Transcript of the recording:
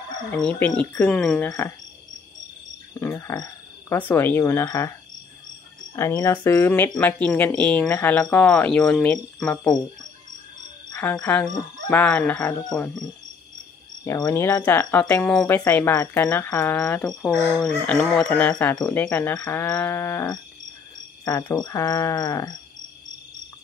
อันนี้เป็นอีกครึ่งหนึ่งนะคะ นี่นะคะ ก็สวยอยู่นะคะ อันนี้เราซื้อเม็ดมากินกันเองนะคะ แล้วก็โยนเม็ดมาปลูก ข้างๆบ้านนะคะ ทุกคน เดี๋ยววันนี้เราจะเอาแตงโมไปใส่บาตรกันนะคะ ทุกคน อนุโมทนาสาธุด้วยกันนะคะ สาธุค่ะ